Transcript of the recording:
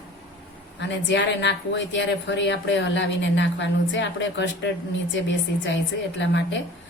અને જ્યારે નાખવું હોય ત્યારે ફરી આપણે હલાવીને નાખવાનું છે. આપણે કસ્ટર્ડ નીચે બેસી જાય છે એટલા માટે.